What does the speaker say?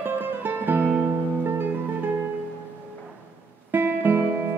(no speech)